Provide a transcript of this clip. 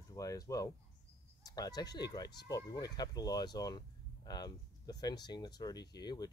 Away as well. It's actually a great spot. We want to capitalise on the fencing that's already here. We're